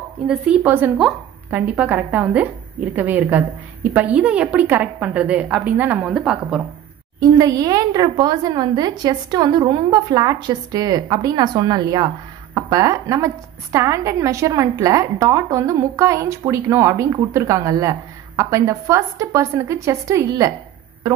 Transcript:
இந்த சி பர்சனுக்கும் கண்டிப்பாக கரெக்டாக வந்து இருக்கவே இருக்காது. இப்போ இதை எப்படி கரெக்ட் பண்ணுறது அப்படின்னு தான் நம்ம வந்து பார்க்க போகிறோம். இந்த ஏன்ற பர்சன் வந்து செஸ்ட்டு வந்து ரொம்ப ஃப்ளாட் செஸ்ட்டு அப்படின்னு நான் சொன்னேன் இல்லையா? அப்போ நம்ம ஸ்டாண்டர்ட் மெஷர்மெண்ட்டில் டாட் வந்து 3/4 இன்ச் பிடிக்கணும் அப்படின்னு கொடுத்துருக்காங்கல்ல. அப்போ இந்த ஃபர்ஸ்ட் பர்சனுக்கு செஸ்ட்டு இல்லை.